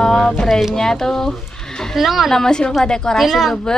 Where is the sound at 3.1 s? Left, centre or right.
Centre.